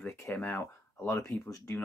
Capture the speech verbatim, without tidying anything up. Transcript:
They came out. A lot of people do not.